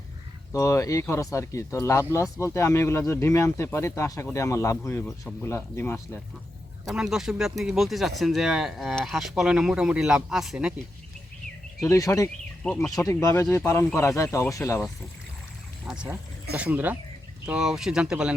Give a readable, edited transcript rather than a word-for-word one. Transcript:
তো এই খরচ আর কি। তো লাভ লস বলতে আমি এগুলো যদি ডিমে আনতে পারি তো আশা করি আমার লাভ হইব সবগুলা ডিম আসলে আর কি। তার মানে দর্শকদের আপনি কি বলতে চাচ্ছেন যে হাঁস পালনে মোটামুটি লাভ আছে নাকি? যদি সঠিকভাবে যদি পালন করা যায় তো অবশ্যই লাভ আছে। আচ্ছা দর্শক বন্ধুরা, তো অবশ্যই জানতে পারলেন।